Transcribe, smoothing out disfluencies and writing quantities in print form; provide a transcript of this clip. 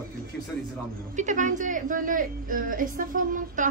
Kimsenin izin almıyorum. Bir de bence böyle esnaf olmak da.